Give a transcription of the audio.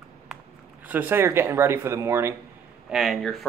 So say you're getting ready for the morning and your